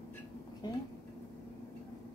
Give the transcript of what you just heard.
Ok.